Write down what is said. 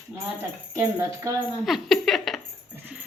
आता त्यांनाच कळणार.